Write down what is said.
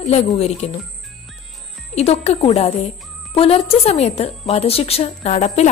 ലഘൂകരിക്കുന്നു. ഇതൊക്കെ കൂടാതെ പുലർച്ചെ സമയത്ത് വധശിക്ഷ നടപ്പിലാ.